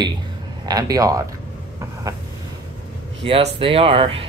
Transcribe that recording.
And beyond. Yes, they are.